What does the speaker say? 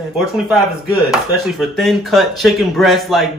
425 is good, especially for thin cut chicken breasts like